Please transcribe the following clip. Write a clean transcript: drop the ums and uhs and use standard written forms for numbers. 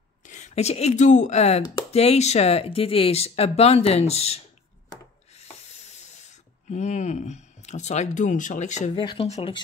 Weet je, ik doe deze. Dit is Abundance. Wat zal ik doen? Zal ik ze wegdoen? Zal ik ze